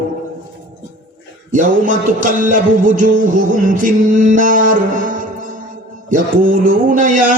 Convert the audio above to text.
ইয়াউমা তুকাল্লাবু wujuহুহুম ফিন-নার ইয়াকুলুনা ইয়া।